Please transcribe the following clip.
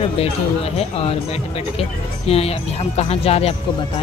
बैठे हुए हैं और बैठ बैठ के अभी हम कहाँ जा रहे हैं आपको बताएं।